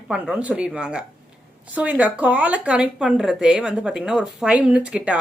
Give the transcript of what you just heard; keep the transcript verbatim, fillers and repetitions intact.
பண்ணுறோம்னு சொல்லிடுவாங்க. ஸோ இந்த காலை கனெக்ட் பண்ணுறதே வந்து பார்த்தீங்கன்னா ஒரு ஃபைவ் மினிட்ஸ் கிட்ட.